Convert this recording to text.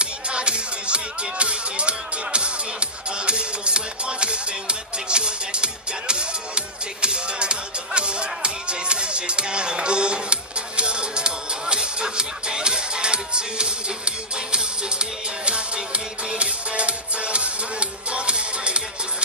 See how you can shake it, break it, jerk it for me. A little sweat on dripping wet. Make sure that you got the groove. Taking over the floor. DJ says you gotta move. Go on, take a drink and your attitude. If you ain't come to dance, I think maybe you better move. Or better yet, just.